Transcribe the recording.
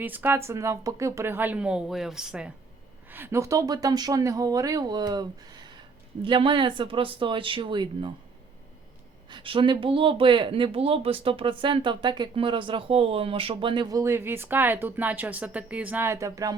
Війська, це навпаки пригальмовує все. Ну, хто би там що не говорив, для мене це просто очевидно. Що не було би 100% так, як ми розраховуємо, щоб вони ввели війська, і тут почався такий, знаєте, прям.